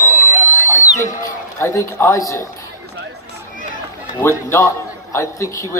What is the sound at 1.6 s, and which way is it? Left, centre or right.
Speech, left.